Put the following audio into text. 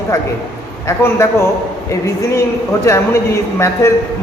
থাকে। এখন দেখো, এই রিজনিং হচ্ছে এমনই জিনিস, ম্যাথের।